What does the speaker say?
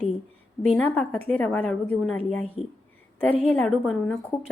बिना पाकातले रवा लाडू घेऊन आली आहे. तर हे लाडू बनवणं खूप.